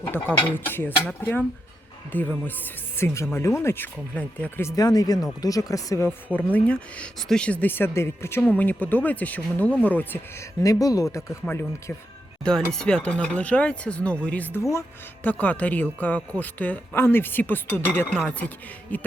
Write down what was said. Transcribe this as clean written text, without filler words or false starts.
Отака величезна прям. Дивимось з цим же малюночком. Гляньте, як різдвяний вінок. Дуже красиве оформлення. 169. Причому мені подобається, що в минулому році не було таких малюнків. Далі свято наближається, знову Різдво. Така тарілка коштує, а не всі по 119. І